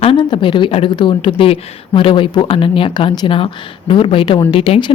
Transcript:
ఆనంద భైరవి అడుగుతూ ఉంటుంది. మరోవైపు అనన్య, కాంచన డోర్ బయట ఉండి టెన్షన్.